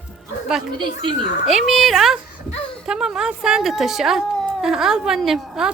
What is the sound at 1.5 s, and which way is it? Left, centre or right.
Speech, centre.